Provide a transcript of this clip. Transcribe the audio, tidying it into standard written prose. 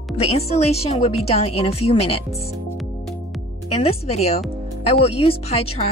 The installation will be done in a few minutes. In this video, I will use PyCharm